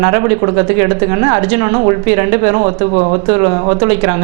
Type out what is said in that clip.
நரபலி கொடுக்கறதுக்கு எடுத்துங்கன்னு அர்ஜுனனும் உல்பி ரெண்டு பேரும் ஒத்துழைக்கிறாங்க.